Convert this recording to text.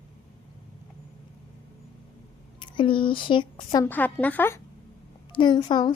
อันนี้เช็คสัมผัสนะคะ 1 2